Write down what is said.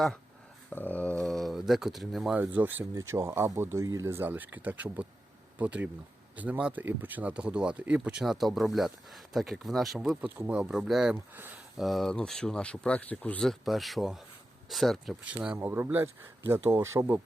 Декотрі не мають зовсім нічого або доїли залишки, так що потрібно знімати і починати годувати, і починати обробляти. Так як в нашому випадку ми обробляємо, ну, всю нашу практику з 1 серпня починаємо обробляти для того, щоб